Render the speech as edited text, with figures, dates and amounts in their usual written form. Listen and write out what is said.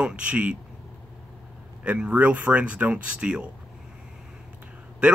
Don't cheat, and real friends don't steal. They